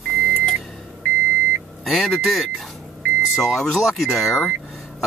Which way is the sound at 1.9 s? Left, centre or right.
Centre.